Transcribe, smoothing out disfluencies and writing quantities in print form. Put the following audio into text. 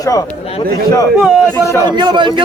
2500।